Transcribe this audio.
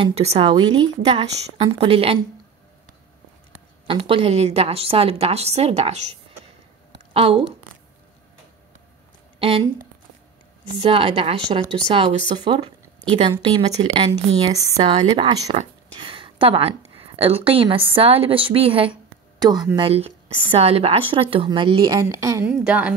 N تساوي لي 11، أنقل ال N، أنقلها لل 11، سالب 11 تصير 11، أو N زائد 10 تساوي 0، إذا قيمة ال N هي سالب 10. طبعا القيمة السالبة شبيها؟ تهمل، السالب 10 تهمل لأن N دائما.